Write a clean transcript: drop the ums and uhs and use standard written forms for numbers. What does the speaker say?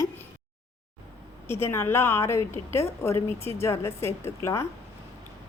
இதை நல்லா ஆற விட்டுட்டு ஒரு மிக்சி ஜாரில் சேர்த்துக்கலாம்.